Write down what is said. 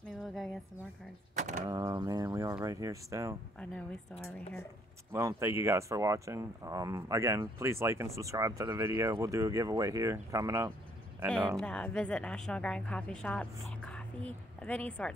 Maybe we'll go get some more cards. Oh man, we are right here still. I know, we still are right here. Well, thank you guys for watching. Again, please like and subscribe to the video. We'll do a giveaway here coming up. And visit National Grind Coffee Shop. Get a coffee of any sort.